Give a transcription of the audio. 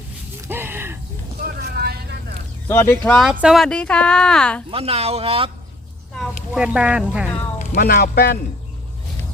สวัสดีครับ สวัสดีค่ะ มะนาวครับ เพื่อนบ้านค่ะ มะนาวแป้น